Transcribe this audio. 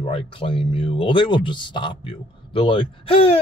Right, claim you, or they will just stop you. They're like, hey.